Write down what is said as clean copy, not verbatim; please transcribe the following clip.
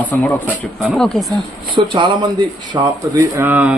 మోసం కూడా ఒకసారి చెప్తాను. Okay sir. So చాలా మంది షాప్.